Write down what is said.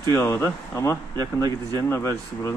Havada ama yakında gideceğinin habercisi buranın.